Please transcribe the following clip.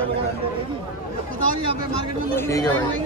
ठीक है भाई।